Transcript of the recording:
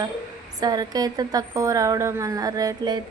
సరుకు అయితే తక్కువ రావడం వల్ల రేట్లు అయితే.